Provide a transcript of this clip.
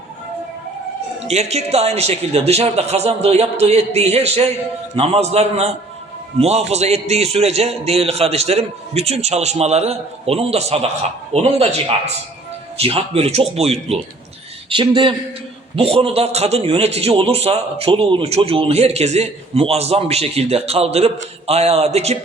Erkek de aynı şekilde dışarıda kazandığı, yaptığı, ettiği her şey namazlarını muhafaza ettiği sürece değerli kardeşlerim bütün çalışmaları onun da sadaka, onun da cihat. Cihat böyle çok boyutlu. Şimdi bu konuda kadın yönetici olursa çoluğunu, çocuğunu, herkesi muazzam bir şekilde kaldırıp ayağa dikip.